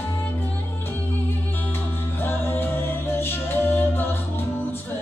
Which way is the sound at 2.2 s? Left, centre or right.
Left.